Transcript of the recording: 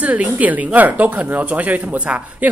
0.02都可能哦，总效益这么差，因为。